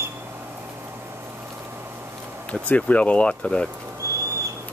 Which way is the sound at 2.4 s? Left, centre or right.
Centre.